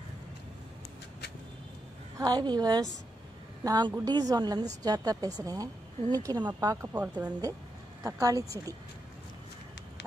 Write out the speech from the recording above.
Hi viewers, நான் குட்டி ஜோன்லேருந்து சுஜாதா பேசுகிறேன். இன்றைக்கி நம்ம பார்க்க போகிறது வந்து தக்காளி செடி.